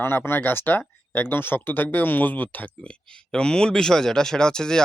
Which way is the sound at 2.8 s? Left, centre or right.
Centre.